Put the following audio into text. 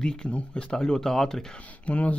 Nu, es tā ļoti ātri. Un